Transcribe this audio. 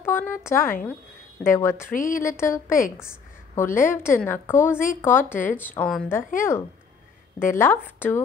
Upon a time, there were three little pigs who lived in a cozy cottage on the hill. They loved to